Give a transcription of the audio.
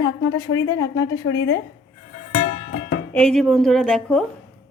ঢাকনাটা সরিয়ে দে, ঢাকনাটা সরিয়ে দে। এই যে বন্ধুরা দেখো।